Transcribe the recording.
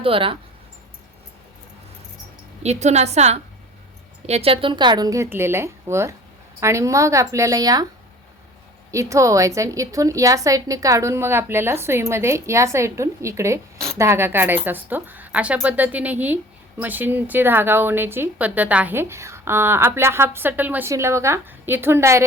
दोरा इथून असा याच्यातून काढून घेतलेला आहे वर आणि मग आपल्याला या इथं ओवायचं आणि इथून या साईडने काढून मग आपल्याला सुईमध्ये या साईडून इकडे धागा काढायचा असतो. अशा पद्धतीने ही मशीनची धागा ओवण्याची पद्धत आहे. आपल्या हाफ सटल मशीनला बघा, इथून डायरेक्ट.